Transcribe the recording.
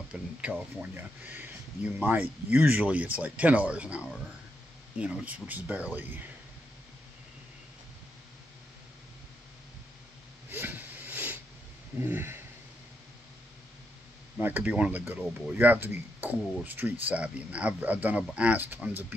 Up in California, you might, usually it's like $10 an hour, you know, which is barely. That could be one of the good old boys. You have to be cool, street savvy, and I've asked tons of people.